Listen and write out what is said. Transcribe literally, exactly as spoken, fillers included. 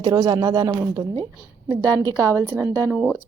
ప్రతిరోజు అన్నదానం ఉంటుంది. దానికి కావాల్సినంత నువ్వు.